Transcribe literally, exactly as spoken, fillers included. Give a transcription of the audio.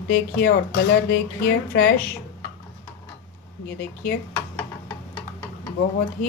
देखिए और कलर देखिए फ्रेश, ये देखिए बहुत ही।